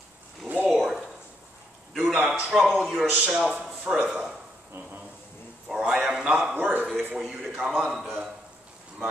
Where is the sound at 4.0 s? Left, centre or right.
Centre.